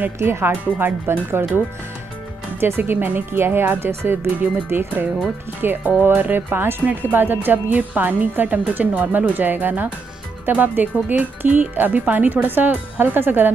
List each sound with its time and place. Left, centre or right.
0.2 s a woman's voice: right
2.8 s a woman's voice: right